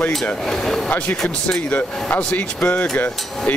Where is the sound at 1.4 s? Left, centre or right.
Left.